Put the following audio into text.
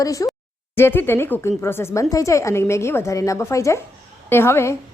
કરીશું, જેથી તેની કુકિંગ પ્રોસેસ બંધ થઈ જાય અને મેગી વધારે ના બફાઈ જાય. અને હવે.